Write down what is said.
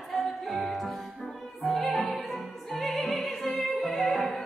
Verglüht.